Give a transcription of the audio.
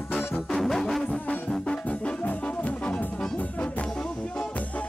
¿Cómo está? Vamos hasta las Juntas de Refugio.